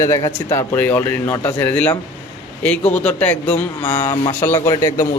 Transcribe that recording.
দেখাচ্ছি, তারপরে অলরেডি নটটা ছেড়ে দিলাম। এই কবুতরটা একদম মাশাআল্লাহ কোয়ালিটি, একদম।